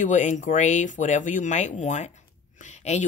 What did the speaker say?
You will engrave whatever you might want, and you